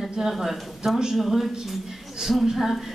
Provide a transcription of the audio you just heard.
Dangereux qui sont là.